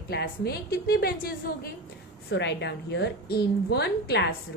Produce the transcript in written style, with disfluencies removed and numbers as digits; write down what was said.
Class में कितनी benches होगी? So write down here, in one classroom.